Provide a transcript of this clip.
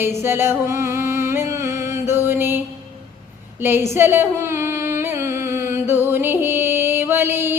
ലൈസ ലഹും മിൻ ദൂനിഹി വലി.